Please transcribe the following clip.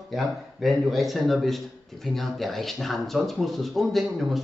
Ja, wenn du Rechtshänder bist, die Finger der rechten Hand. Sonst musst du es umdenken, du musst